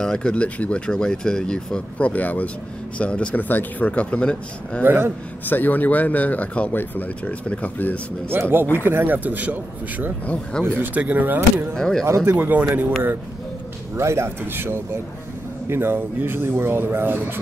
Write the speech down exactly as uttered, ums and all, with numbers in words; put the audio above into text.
I could literally witter away to you for probably hours. So I'm just going to thank you for a couple of minutes. And, uh, Right on. Set you on your way, and uh, I can't wait for later. It's been a couple of years for me. So. Well, well, we can hang after the show for sure. If Oh, hell yeah. you're sticking around, you know. I don't Hell yeah, man. think we're going anywhere right after the show, but you know, usually we're all around and.